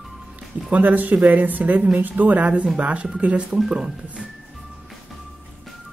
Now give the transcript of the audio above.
E quando elas estiverem assim levemente douradas embaixo, é porque já estão prontas.